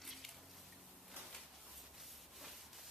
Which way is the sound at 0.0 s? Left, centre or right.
Centre.